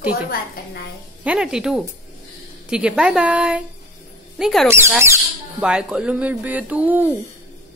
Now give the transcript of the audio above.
ठीक है, बात करना है ना टीटू? ठीक है, बाय बाय। नहीं करोगे बाय? बाय कर लो मेरे बेटू।